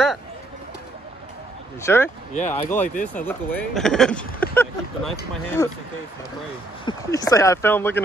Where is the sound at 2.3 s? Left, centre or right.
Left.